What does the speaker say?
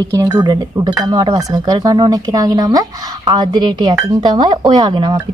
කියන එකට උඩ තමයි ඔයාට වසඟ කරගන්න ඕන කෙනාගේ නම. ආදරයට යටින් තමයි ඔයාගේ නම. අපි.